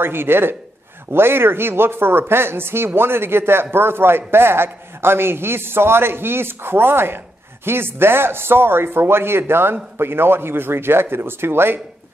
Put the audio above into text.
He did it. Later, he looked for repentance. He wanted to get that birthright back. I mean, he sought it. He's crying. He's that sorry for what he had done. But you know what? He was rejected. It was too late.